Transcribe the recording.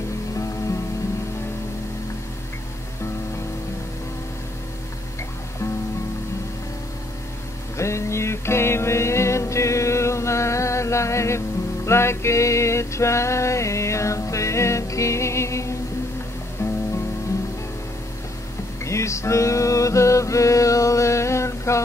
Then you came into my life like a triumphant king. You slew the villain.